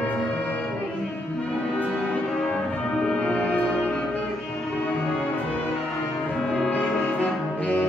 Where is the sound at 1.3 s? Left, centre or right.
Left.